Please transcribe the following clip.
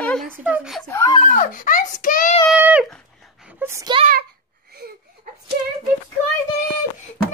Oh, I'm scared. I'm scared. I'm scared of recording.